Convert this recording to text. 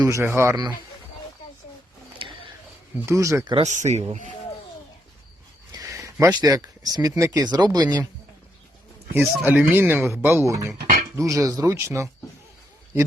Дуже гарно. Дуже красиво. Бачите, як смітники зроблені із алюмінієвих балонів. Дуже зручно. І